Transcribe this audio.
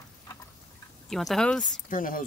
You want the hose? Turn the hose.